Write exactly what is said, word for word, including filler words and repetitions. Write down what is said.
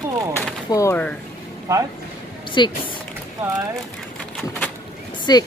Four. Four. Five. Six. Five. Six.